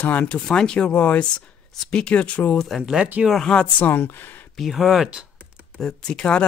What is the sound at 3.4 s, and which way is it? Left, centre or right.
Speech, centre.